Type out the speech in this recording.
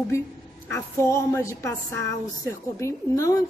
A forma de passar o Cercobin, não em